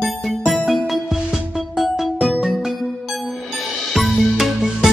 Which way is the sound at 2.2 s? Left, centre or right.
Centre.